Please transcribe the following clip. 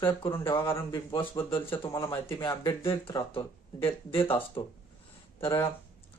Subscribe करून ठेवा, कारण बिग बॉसबद्दलच्या तुम्हाला माहिती मी अपडेट देत राहतो, देत असतो. तर.